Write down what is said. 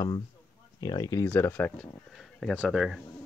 You know, you could use that effect against other